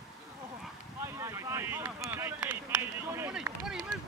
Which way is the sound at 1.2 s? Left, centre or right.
Right.